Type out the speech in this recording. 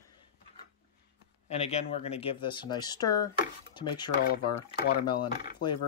And again, we're going to give this a nice stir to make sure all of our watermelon flavor.